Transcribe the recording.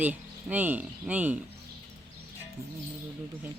นี่นี่ นี่ดูดูดูเห็น